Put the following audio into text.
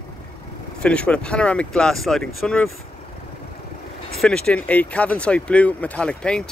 Finished with a panoramic glass sliding sunroof. It's finished in a Cavansite blue metallic paint.